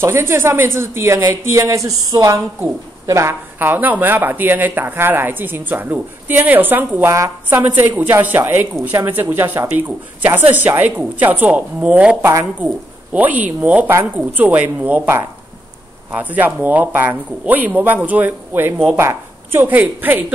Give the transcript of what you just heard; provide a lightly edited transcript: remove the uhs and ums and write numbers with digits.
首先最上面这是 DNA，DNA 是双股，对吧？好，那我们要把 DNA 打开来进行转录。DNA 有双股啊，上面这一股叫小 a 股，下面这股叫小 b 股。假设小 a 股叫做模板股，我以模板股作为模板，好，这叫模板股。我以模板股作为模板，就可以配对。